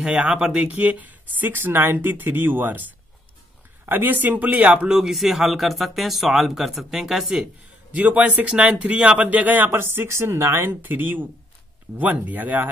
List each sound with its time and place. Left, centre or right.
0.0 s speech: centre
3.8 s a man's voice: right; by 7.4 s centre
7.9 s speech: centre